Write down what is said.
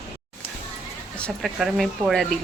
अशा प्रकारे मी पोळ्या दिल्या.